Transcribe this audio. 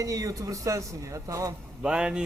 En iyi YouTuber sensin ya, tamam. Ben en iyi.